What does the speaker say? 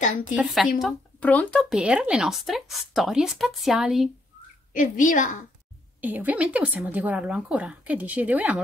Tantissimo. Perfetto, pronto per le nostre storie spaziali. Evviva! E ovviamente possiamo decorarlo ancora. Che dici? Decoriamolo?